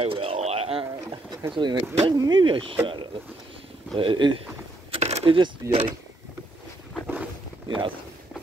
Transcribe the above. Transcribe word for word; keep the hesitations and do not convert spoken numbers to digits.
I will. I, I actually, like, maybe I should. It, it, it just be like, you know.